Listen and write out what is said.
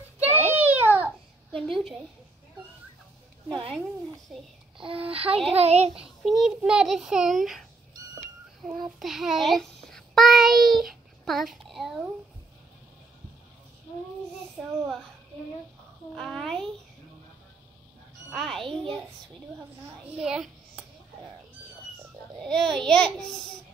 Stay. We're gonna do J. No, I'm gonna say. Hi guys, we need medicine. Off the head. S. Bye. Puff. L. So I. Yes, we do have an I. Here. Oh, yes.